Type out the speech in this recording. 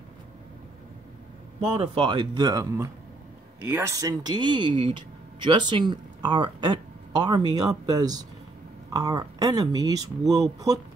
Modify them. Yes, indeed. Dressing our army up as our enemies will put